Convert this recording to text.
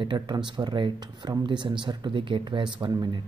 Data transfer rate from the sensor to the gateway as 1 minute.